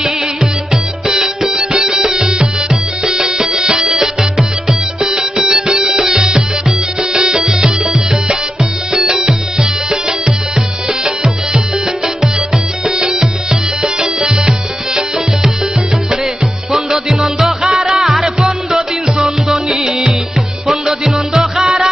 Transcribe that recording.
15 দিন অন্ধকার আর 15 দিন চন্দনী, 15 দিন অন্ধকার।